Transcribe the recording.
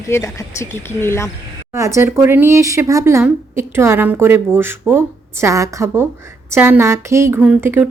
গিয়ে দেখাচ্ছি কি কি নিলাম। বাজার করে নিয়ে এসে ভাবলাম একটু আরাম করে বসবো, চা খাবো। চা না খেয়েই ঘুম থেকে।